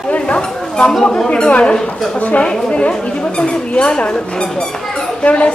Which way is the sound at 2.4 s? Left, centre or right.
Left.